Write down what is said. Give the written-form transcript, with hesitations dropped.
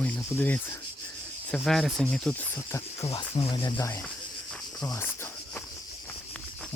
Ой, ну подивіться. Це вересень, і тут все так класно виглядає. Просто.